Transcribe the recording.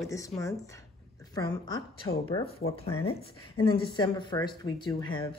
This month from October, 4 planets. And then December 1st, we do have